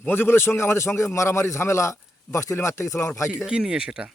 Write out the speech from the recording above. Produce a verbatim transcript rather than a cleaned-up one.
মজিবুলের সঙ্গে আমাদের সঙ্গে মারামারি ঝামেলা, বাসতুলি মারতে গেছিল আমার ভাইকে। কি- কি নিয়ে সেটা?